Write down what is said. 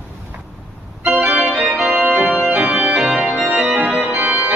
(no speech)